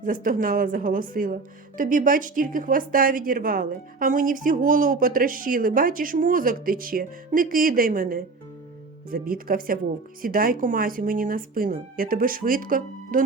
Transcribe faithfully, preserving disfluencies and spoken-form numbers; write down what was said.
Застогнала, заголосила. Тобі, бач, тільки хвоста відірвали, а мені всі голову потрощили, бачиш, мозок тече, не кидай мене. Забідкався вовк. Сідай, кумасю, мені на спину, я тебе швидко до.